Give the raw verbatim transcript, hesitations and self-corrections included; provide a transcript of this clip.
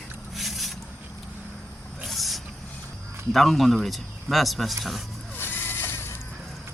ব্যাস, দারুণ গন্ধ বেরিয়েছে। ব্যাস ব্যাস, চলো।